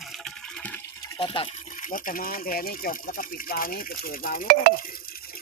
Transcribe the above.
พอตัดรถมาแถวนี้จบแล้วก็ปิดวาล์วนี้ไปเปิดวาล์วนู้น